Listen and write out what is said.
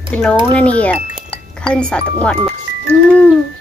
ទំនងនេះឃើញសក់ទឹកមាត់មក។